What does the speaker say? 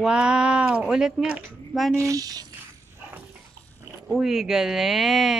Wow! Ulit nga. Paano yun? Uy, galing.